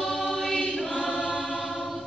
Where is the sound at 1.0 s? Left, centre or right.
Centre.